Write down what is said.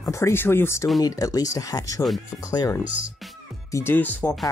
I'm pretty sure you'll still need at least a hatch hood for clearance. If you do swap